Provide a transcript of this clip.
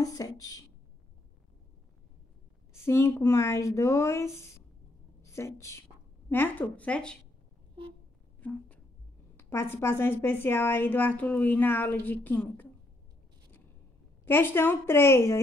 7. 5 mais 2, 7. Né, Arthur? 7? Pronto. Participação especial aí do Arthur Luiz na aula de Química. Questão 3.